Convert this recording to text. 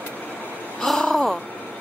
Oh.